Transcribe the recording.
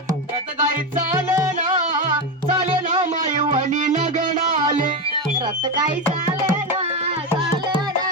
रथ काही चालेना चालेना माई वनी नगडाले. रथ काही चालेना चालेना.